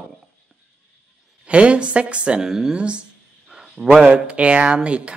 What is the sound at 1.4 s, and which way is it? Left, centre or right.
Speech, right.